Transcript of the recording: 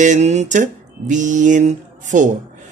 Been for.